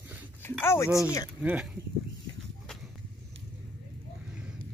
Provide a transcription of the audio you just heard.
Oh, it's here. Yeah.